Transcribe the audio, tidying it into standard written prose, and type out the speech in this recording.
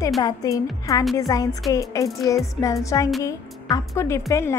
बेहतरीन hand designs के ideas मिल जाएंगे आपको। डिफरेंट।